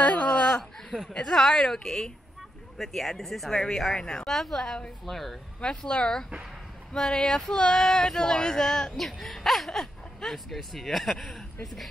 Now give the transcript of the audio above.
It's hard, okay? But yeah, this is where we are now. My flower. Fleur. My fleur. Maria Flor de Luza. Miss Garcia.